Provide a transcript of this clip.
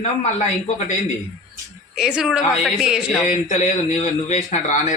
మళ్ళా ఇంకొకటి ఏంది? ఏసుడు కూడా పర్ఫెక్ట్ చేసినావు. ఎంత లేదు, నువ్వు వేసినట్టు రానే.